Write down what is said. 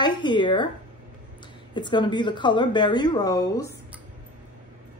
Right here, it's going to be the color Berry Rose.